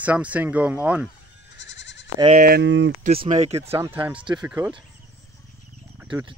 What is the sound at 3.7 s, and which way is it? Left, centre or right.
Speech, centre.